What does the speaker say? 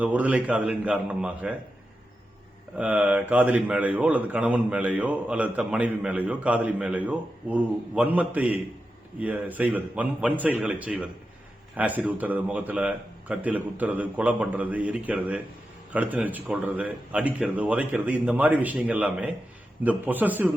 ஒருதலை காதலின் காரணமாக காதலி மேலேயோ அல்லது கணவன் மேலேயோ அல்லது மனைவி மேலேயோ காதலி மேலேயோ ஒரு வன்மத்தை செய்வது, வன் செயல்களை செய்வது, ஆசிட் ஊத்துறது, முகத்துல கத்தியில குத்துறது, கொலை பண்றது, எரிக்கிறது, கழுத்து நெரிச்சு கொல்றது, அடிக்கிறது, உதைக்கிறது, இந்த மாதிரி விஷயங்கள் எல்லாமே இந்த பொசசிவ்.